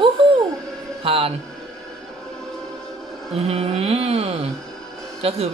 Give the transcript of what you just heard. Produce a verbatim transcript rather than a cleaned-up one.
วู้ฮู้ผ่าน อือหือ ก็คือ